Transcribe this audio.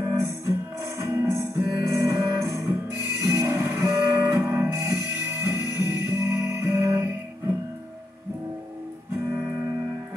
(no speech)